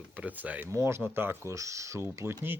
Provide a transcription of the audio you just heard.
При цей. Можна також уплотнити.